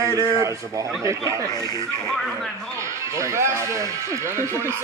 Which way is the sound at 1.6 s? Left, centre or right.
Left.